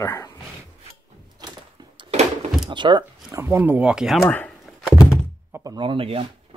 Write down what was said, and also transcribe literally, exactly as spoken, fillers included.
That's her. One Milwaukee hammer. Up and running again.